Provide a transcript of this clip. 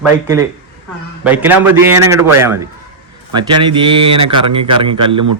ബൈക്കിലാകുമ്പോ ഇതേനെ അങ്ങോട്ട് പോയാൽ മതി. മറ്റാണെങ്കിൽ ഇതേനെ കറങ്ങി കറങ്ങി കല്ല്.